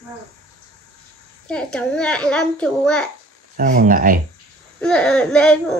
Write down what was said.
Dạ cháu ngại lắm chú ạ. Sao mà ngại? Ở đây.